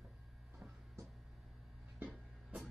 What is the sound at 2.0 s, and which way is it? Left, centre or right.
Music, right.